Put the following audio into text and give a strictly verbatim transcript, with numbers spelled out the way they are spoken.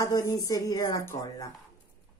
Vado ad inserire la colla.